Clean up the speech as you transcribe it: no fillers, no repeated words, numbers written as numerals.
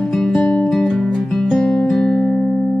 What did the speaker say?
(no speech)